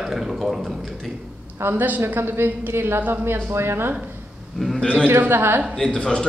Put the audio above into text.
Den lokala demokratin. Anders, nu kan du bli grillad av medborgarna. Vad tycker du om det här? Det är inte första.